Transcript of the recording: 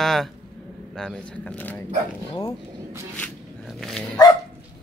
라메 잠깐 나와 있고, 그다음에.